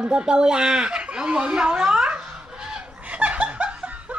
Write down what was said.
Của tôi à. Lộn quần đâu đó.